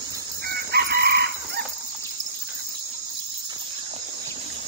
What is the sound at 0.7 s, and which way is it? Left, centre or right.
Chicken, right.